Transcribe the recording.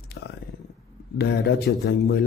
Đấy. Đề đã chuyển thành 15.